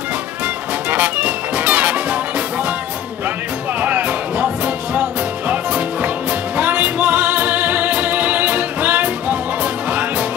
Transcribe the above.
Running wild, lost control. Running wild, running wild.